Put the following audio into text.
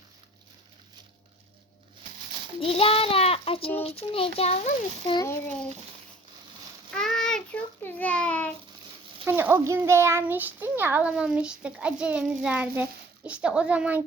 Dilara, açmak için heyecanlı mısın? Evet. Aa, çok güzel. Hani o gün beğenmiştin ya, alamamıştık. Acelemiz vardı. İşte o zaman.